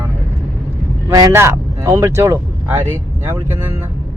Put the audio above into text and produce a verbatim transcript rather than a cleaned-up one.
വേണ്ട, ഓൻ വിളിച്ചോളൂ. ആര്? ഞാൻ വിളിക്കുന്ന.